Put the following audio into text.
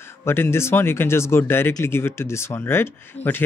But in this one you can just go directly give it to this one, right? But here